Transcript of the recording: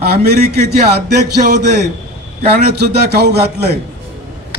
अमेरिकेचे अध्यक्ष होते, त्यानं सुद्धा खाऊ घातलंय.